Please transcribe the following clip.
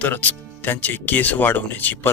तरच त्यांचे केस वाढवण्याची.